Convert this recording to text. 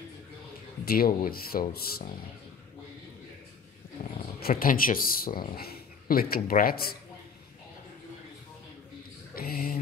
deal with those pretentious little brats. And